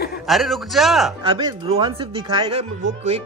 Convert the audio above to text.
अरे रुक जा, अभी रोहन सिर्फ दिखाएगा, वो केक।